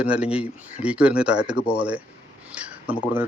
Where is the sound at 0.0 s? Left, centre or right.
Centre.